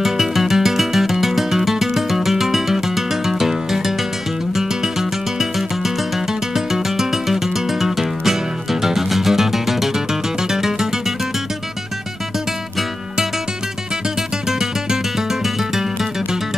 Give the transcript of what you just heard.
(no speech)